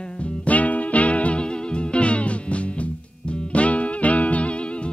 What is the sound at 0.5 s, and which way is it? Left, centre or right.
Music, left.